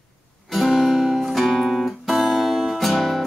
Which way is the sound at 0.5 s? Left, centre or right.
Centre.